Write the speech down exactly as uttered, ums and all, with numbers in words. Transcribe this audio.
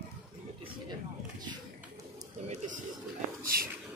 M A T C H M A T C H match.